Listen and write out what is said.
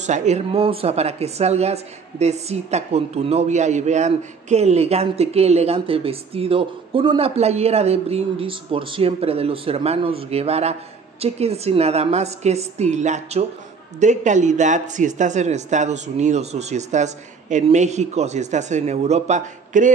Hermosa para que salgas de cita con tu novia y vean qué elegante vestido con una playera de Brindis por siempre de los hermanos Guevara. Chéquense nada más qué estilacho de calidad. Si estás en Estados Unidos o si estás en México, si estás en Europa, créeme.